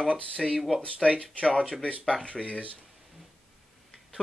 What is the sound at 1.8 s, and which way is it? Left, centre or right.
Speech, left.